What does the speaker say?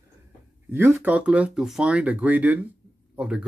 Use calculus to find the gradient of the